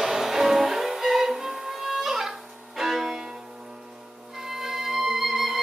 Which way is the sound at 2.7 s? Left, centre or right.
Centre.